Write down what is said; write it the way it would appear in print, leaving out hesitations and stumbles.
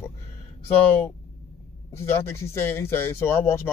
So she said, I think she said, he said, so I walked to my